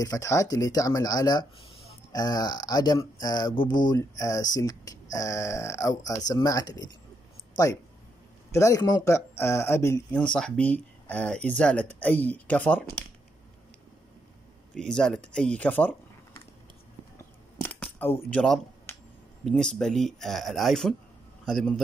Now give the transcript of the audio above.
الفتحات اللي تعمل على عدم قبول سلك أو سماعة الإذن. طيب، كذلك موقع أبل ينصح بإزالة أي كفر، في إزالة أي كفر أو جراب بالنسبة للآيفون. هذه من.